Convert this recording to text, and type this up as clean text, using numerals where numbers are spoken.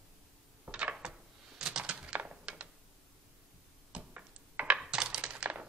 (no speech)